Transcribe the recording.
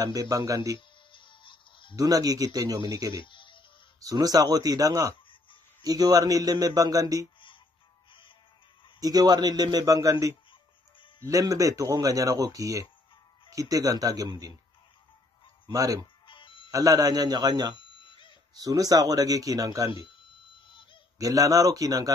Dambe bangandi. Duna gi kitte ɲomini kebe. Sunu Saxo ti danŋa. I ke warini lemme bangandi. I ke warini lemme bangandi. Lemme be toxo ŋa ɲaana xo kiye. Kitte ga nta gemundini. Maremu. Alla da ɲa ɲaxa ɲa. Sunu Saxo dagi kinan kandi. Gella na ro kinan.